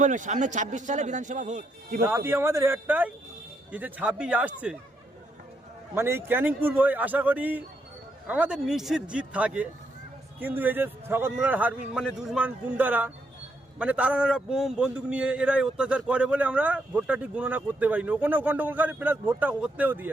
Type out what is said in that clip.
বলবেন, সামনে 26 সালে বিধানসভা ভোট, কি বক্তব্য? দাবি আমাদের একটাই, এই যে 26 আসছে, মানে এই ক্যানিং পূর্ব আশা করি আমাদের নিশ্চিত জিত থাকে, কিন্তু এই যে শওকত মোল্লার হারবিন মানে দুশ্মন গুন্ডারা, মানে তারা বোম বন্দুক নিয়ে এরাই অত্যাচার করে বলে আমরা ভোটটা ঠিক গণনা করতে পারি না। ওখানেও গন্ডগোল করে, প্লাস ভোটটা করতেও দিয়ে।